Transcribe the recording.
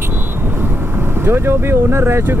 जो जो भी ओनर रह चुके।